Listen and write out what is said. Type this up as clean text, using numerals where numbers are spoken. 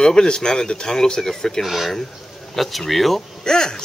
Open his mouth and the tongue looks like a freaking worm. That's real? Yeah.